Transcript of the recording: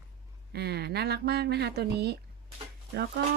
น่ารักมากนะคะตัวนี้ แล้วก็